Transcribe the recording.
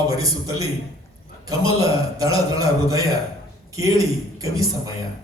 ವರಿಸುತ್ತಲೇ ಕಮಲ ದಳ ದಳ ಹೃದಯ ಕೇಳಿ ಕವಿ ಸಮಯ.